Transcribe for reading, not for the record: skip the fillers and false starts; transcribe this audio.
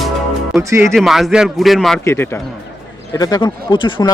বলছি এই যে মাজদিয়ার গুড়ের মার্কেট, এটা তো এখন প্রচুর সুনাম।